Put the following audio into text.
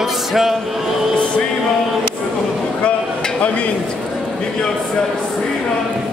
Отця і Сина, і Святого Духа. Амінь. В ім'я Отця і Сина.